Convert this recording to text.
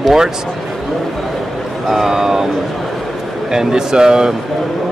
Boards. And this.